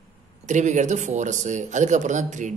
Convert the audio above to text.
3pக்கு அடுத்து 4s, அதுக்கப்புறம் தான் 3d.